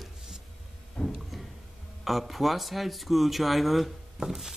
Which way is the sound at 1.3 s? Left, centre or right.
Centre.